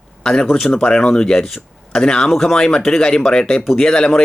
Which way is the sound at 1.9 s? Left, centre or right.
Centre.